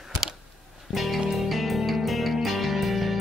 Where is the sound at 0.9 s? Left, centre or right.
Centre.